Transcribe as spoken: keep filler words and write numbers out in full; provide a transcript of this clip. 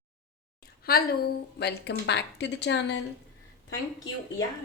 Hello, welcome back to the channel. Thank you. Yeah.